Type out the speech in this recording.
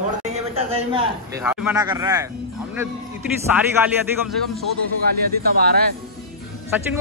देंगे बेटा सही में। देखा मना कर रहा है, हमने इतनी सारी गालियां दी, कम से कम 100-200 गालियां दी तब आ रहा है। सचिन को।